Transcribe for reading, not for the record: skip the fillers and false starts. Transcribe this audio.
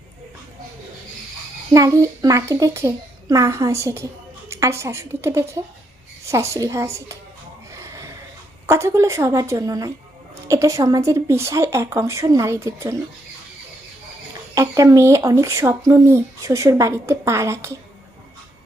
নারী মাকে দেখে মা হওয়া শেখে, আর শাশুড়িকে দেখে শাশুড়ি হওয়া শেখে। কথাগুলো সবার জন্য নয়, এটা সমাজের বিশাল এক অংশ নারীদের জন্য। একটা মেয়ে অনেক স্বপ্ন নিয়ে শ্বশুর বাড়িতে পা রাখে।